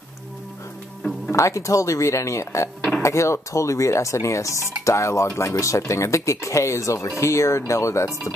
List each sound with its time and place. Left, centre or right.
1.3 s speech: left